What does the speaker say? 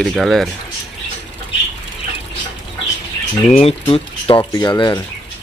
Galera. Muito top, galera.